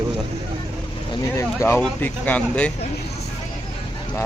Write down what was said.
बघा. आणि हे गावठी कांदे.